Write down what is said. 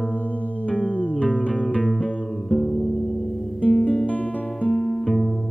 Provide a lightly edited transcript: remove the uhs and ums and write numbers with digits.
(no speech)